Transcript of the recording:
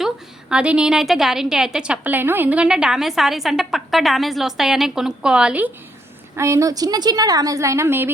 అది నేనైతే గ్యారంటీ అయితే చెప్పలేను. ఎందుకంటే డ్యామేజ్ శారీస్ అంటే పక్కా డ్యామేజ్లు వస్తాయనే కొనుక్కోవాలి. చిన్న చిన్న డ్యామేజ్లు అయినా మేబీ.